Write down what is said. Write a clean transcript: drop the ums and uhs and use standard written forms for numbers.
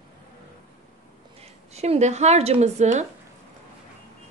Şimdi harcımızı